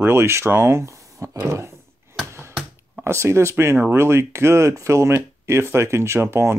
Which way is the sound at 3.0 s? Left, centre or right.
Right.